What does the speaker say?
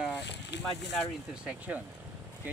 Imaginary intersection.